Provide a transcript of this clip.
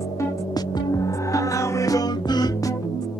And we gon' do.